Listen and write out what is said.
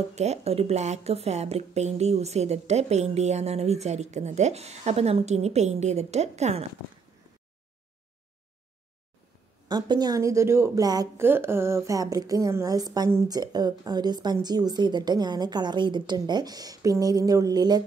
ഒക്കെ ഒരു black fabric paint use ചെയ്തിട്ട് പെയിൻറ്റ് ചെയ്യാമെന്നാണ് വിചാരിക്കുന്നത്. അപ്പോൾ നമുക്കിനി പെയിൻറ്റ് ചെയ്തിട്ട് കാണാം. അപ്പം ഞാനിതൊരു ബ്ലാക്ക് ഫാബ്രിക് നമ്മൾ ഒരു സ്പഞ്ച് യൂസ് ചെയ്തിട്ട് ഞാൻ കളർ ചെയ്തിട്ടുണ്ട്. പിന്നെ ഇതിന്റെ ഉള്ളിലെ